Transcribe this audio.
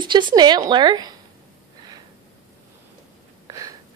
It's just an antler.